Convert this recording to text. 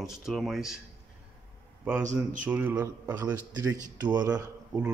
Tutturamayız. Bazen soruyorlar arkadaş direkt duvara olur.